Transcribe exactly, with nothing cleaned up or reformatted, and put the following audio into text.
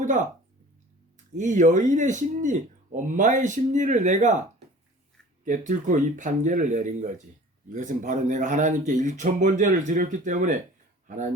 보다 이 여인의 심리, 엄마의 심리를 내가 꿰뚫고 이 판결을 내린 거지. 이것은 바로 내가 하나님께 일천번제를 드렸기 때문에 하나님.